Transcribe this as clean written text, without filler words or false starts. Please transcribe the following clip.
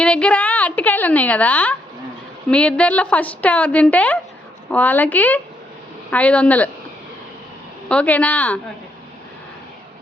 మీ దగ్గర అరటికాయలు ఉన్నాయి కదా, మీ ఇద్దరిలో ఫస్ట్ ఎవరు తింటే వాళ్ళకి 500. ఓకేనా?